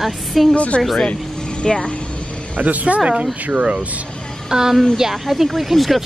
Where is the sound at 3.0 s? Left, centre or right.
Right.